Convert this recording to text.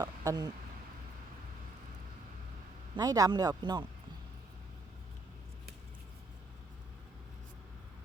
อัน ในดำแล้วพี่น้อง